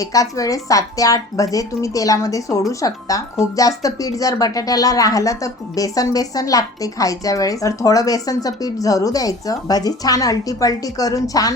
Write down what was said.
एकाच वेळेस 7 ते 8 भजे तुम्ही तेलामध्ये सोडू शकता. खूप जास्त पीठ जर बटाट्याला राहिलं तर बेसन बेसन लागते खायच्या वेळेस, तर थोडं बेसनचं पीठ झरू द्यायचं. भजे छान अलटी पलटी करून छान.